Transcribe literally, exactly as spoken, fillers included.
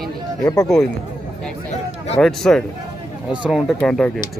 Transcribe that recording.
ఏ పక్క పోయింది? Right side. అవసరం ఉంటే కాంటాక్ట్ చేయొచ్చు.